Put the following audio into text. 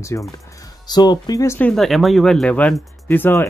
Consumed. So previously in the MIUI 11, this